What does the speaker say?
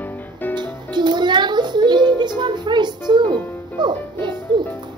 Two number three. I think this one first too. Oh, yes, two.